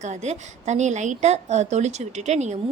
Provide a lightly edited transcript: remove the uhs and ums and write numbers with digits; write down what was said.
இருக்காது. தண்ணியை லைட்டாக தொளிச்சு விட்டுட்டு நீங்கள்.